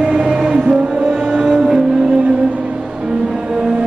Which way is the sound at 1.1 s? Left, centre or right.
Centre.